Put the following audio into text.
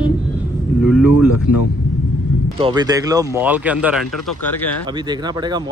लुलु लखनऊ। तो अभी देख लो मॉल के अंदर एंटर तो कर गए हैं, अभी देखना पड़ेगा।